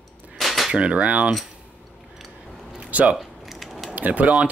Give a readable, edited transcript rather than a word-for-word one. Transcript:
Turn it around. So, I'm gonna put on